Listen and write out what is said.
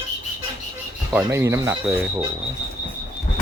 ปล่อยไม่มีน้ำหนักเลยโห